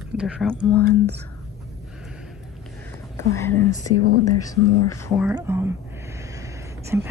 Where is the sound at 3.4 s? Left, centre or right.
Centre.